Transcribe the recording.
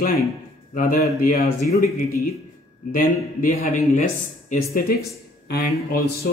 Inclined, rather they are 0 degree teeth, then they are having less aesthetics and also.